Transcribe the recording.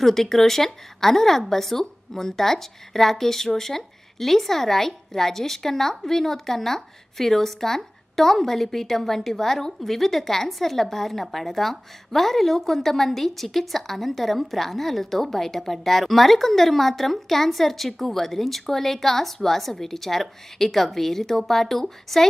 Hrithik Roshan, Anurag bus, Mumtaz, Rakesh Roshan, Lisa Roy, Rajesh Khanna, Vinod Khanna, Firoz Khan, Tom బలిపీఠం వంటి వారు వివిధ క్యాన్సర్ల బారిన పడగా వారిలో కొంతమంది చికిత్స అనంతరం ప్రాణాలతో బయటపడ్డారు. మరికొందరు మాత్రం క్యాన్సర్ చిక్కు వదిలించుకోలేక శ్వాస విడిచారు. ఇక వీరితో పాటు